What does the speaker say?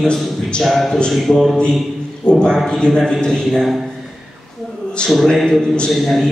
Stropicciato sui bordi opachi di una vetrina, sul retro di un segnalino.